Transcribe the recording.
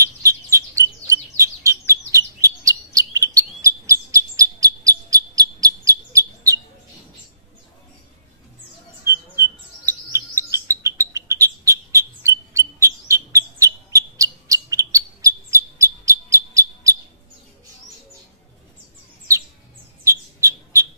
(no speech)